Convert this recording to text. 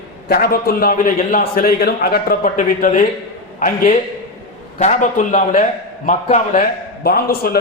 கஅபத்துல்லாவிலே எல்லா சிலைகளும் அகற்றப்பட்டு விட்டது. அங்கே கஅபத்துல்லாவில மக்காவில பாங்கு சொல்ல